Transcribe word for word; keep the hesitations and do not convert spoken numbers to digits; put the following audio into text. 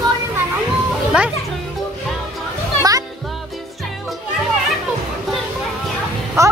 Bách. Bách.